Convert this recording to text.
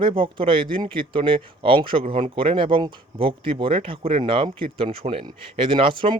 ভক্তরা এদিন কীর্তনে অংশগ্রহণ করেন এবং ভক্তি ভরে ঠাকুরের নাম কীর্তন শোনেন। এদিন আশ্রম।